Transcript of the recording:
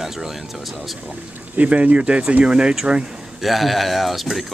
Fans were really into it, so that was cool. Even in your days at UNH, right? Yeah, it was pretty cool.